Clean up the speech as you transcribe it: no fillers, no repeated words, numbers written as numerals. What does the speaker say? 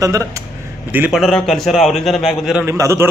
ಅಂತಂದ್ರೆ ದಿಲೀಪ್ ಅಣ್ಣವ್ರು ನಾವು ಕಲ್ಸ್ಯಾರ, ಅವರಿಂದ ಮ್ಯಾಗ ಬಂದಿರ ನಿಮ್ದು ಅದು ದೊಡ್ಡ.